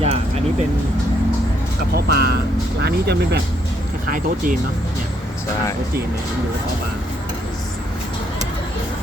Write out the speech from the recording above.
อย่างอันนี้เป็น กระเพาะปลาร้านนี้จะเป็นแบบคล้ายๆโต๊ะจีนเนาะเนี่ย ใช่ โต๊ะจีนเนี่ยดูกระเพาะปลา